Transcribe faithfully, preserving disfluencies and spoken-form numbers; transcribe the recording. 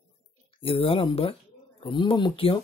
இதுதான் ரொம்ப ரொம்ப முக்கியம்.